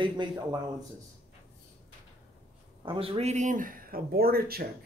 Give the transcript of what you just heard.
They've made allowances. I was reading a border check.